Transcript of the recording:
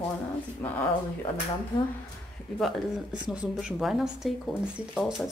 Vorne sieht man also hier an der Lampe. Überall ist noch so ein bisschen Weihnachtsdeko und es sieht aus, als